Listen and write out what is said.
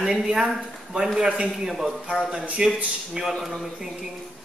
And in the end, when we are thinking about paradigm shifts, new economic thinking,